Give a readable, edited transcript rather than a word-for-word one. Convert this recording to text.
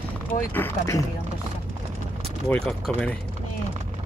Voikukkameri on tossa. Voi kakkameri. Niin.